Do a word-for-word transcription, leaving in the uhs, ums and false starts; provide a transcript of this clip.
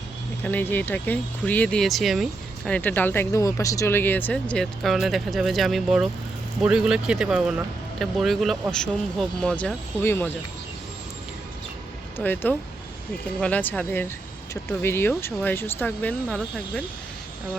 এখানে যে এটাকে ঘুরিয়ে দিয়েছি আমি, কারণ এটা ডালটা একদম ওই পাশে চলে গিয়েছে, যে কারণে দেখা যাবে যে আমি বড় বড়িগুলো খেতে পারবো না। এটা বড়িগুলো অসম্ভব মজা, খুবই মজা। তো এই তো বিকেলবেলা ছাদের ছোট্ট ভিডিও। সবাই সুস্থ থাকবেন, ভালো থাকবেন।